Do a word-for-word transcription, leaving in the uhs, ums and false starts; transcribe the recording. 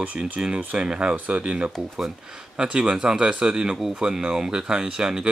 寻进入睡眠，还有设定的部分。那基本上在设定的部分呢，我们可以看一下，你可以。